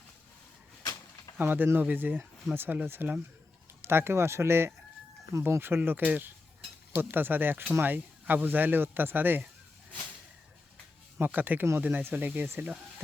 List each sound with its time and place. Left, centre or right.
1.4 s speech: right
11.3 s speech: right